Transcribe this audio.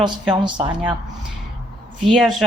Rozwiązania. Wierzę.